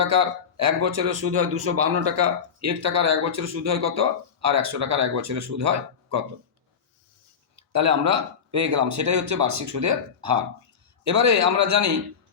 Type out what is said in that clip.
টাকার এক বছরের সুদ হয় 252 টাকা, 1 টাকার এক বছরের সুদ হয় কত, আর 100 টাকার এক বছরের সুদ হয় কত? তাহলে আমরা পেয়ে গেলাম, সেটাই হচ্ছে বার্ষিক সুদের হার। এবারে আমরা জানি।